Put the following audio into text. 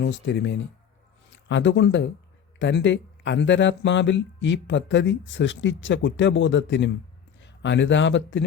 തിരുമേനി. അതുകൊണ്ട് തന്റെ അന്തരാത്മാവിൽ ഈ പദ്ധതി സൃഷ്ടിച്ച കുറ്റബോധത്തിനും അനുതാപത്തിനും.